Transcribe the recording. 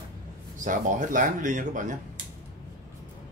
Xả bỏ hết lá nó đi nha các bạn nhé.